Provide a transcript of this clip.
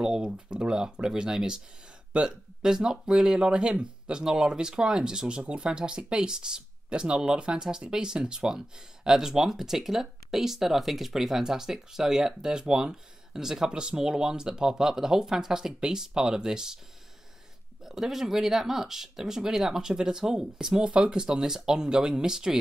Whatever his name is. But there's not really a lot of him. There's not a lot of his crimes. It's also called Fantastic Beasts. There's not a lot of Fantastic Beasts in this one. There's one particular beast that I think is pretty fantastic. So yeah, there's one. And there's a couple of smaller ones that pop up. But the whole Fantastic Beasts part of this, there isn't really that much. There isn't really that much of it at all. It's more focused on this ongoing mystery.